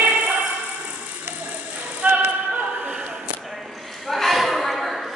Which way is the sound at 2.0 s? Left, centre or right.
Right.